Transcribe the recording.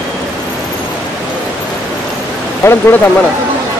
Madam, थोडं थांबा ना.